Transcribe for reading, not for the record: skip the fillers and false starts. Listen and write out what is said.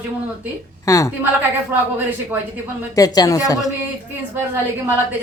म्हणून होती. ती मला काय काय फ्रॉक वगैरे शिकवायची, ती पण त्याच्यानुसार. तिच्यामुळे मी इतकी इन्स्पायर झाले की मला.